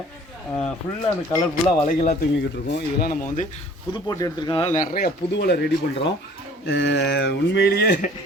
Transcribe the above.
ஃபுல்லாக அந்த கலர்ஃபுல்லாக வலைகளாக தூங்கிக்கிட்டு இருக்கோம். இதெல்லாம் நம்ம வந்து புது போட்டு எடுத்துருக்கனால நிறைய புது வலை ரெடி பண்ணுறோம். உண்மையிலேயே.